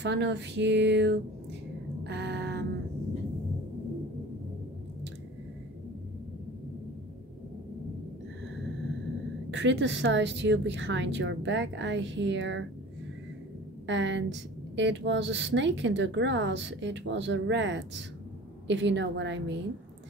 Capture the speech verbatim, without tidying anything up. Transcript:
Fun of you, um, criticized you behind your back, I hear. And it was a snake in the grass, it was a rat, if you know what I mean.